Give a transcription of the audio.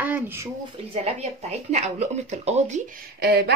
نشوف الزلابيه بتاعتنا أو لقمة القاضي.